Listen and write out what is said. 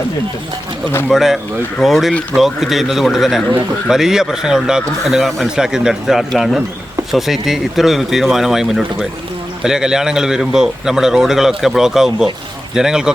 നമ്മുടെ റോഡിൽ ബ്ലോക്ക് ചെയ്യുന്നത് കൊണ്ട് തന്നെ വലിയ പ്രശ്നങ്ങളുണ്ടാക്കും എന്ന് മനസ്സിലാക്കിയതിന്റെ അടിസ്ഥാനത്തിലാണ് സൊസൈറ്റി ഇത്തരമൊരു തീരുമാനമായി മുന്നോട്ട് പോയത്. വലിയ കല്യാണങ്ങൾ വരുമ്പോൾ നമ്മുടെ റോഡുകളൊക്കെ ബ്ലോക്കാവുമ്പോൾ ജനങ്ങൾക്കൊക്കെ.